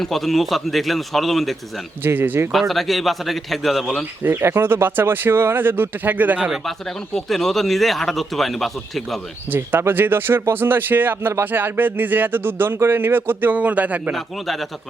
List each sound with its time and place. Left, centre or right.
0.0 s speech: centre
2.0 s speech: right
2.5 s speech: centre
4.2 s speech: right
6.5 s speech: centre
9.5 s speech: right
14.1 s speech: centre